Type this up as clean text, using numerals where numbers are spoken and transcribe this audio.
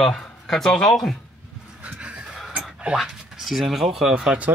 Kannst du auch rauchen. Aua. Ist dieser ein Raucherfahrzeug?